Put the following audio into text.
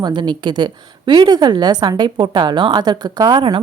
வந்து நிற்குது. வீடுகளில் சண்டை போட்டாலும் அதற்கு காரணம்.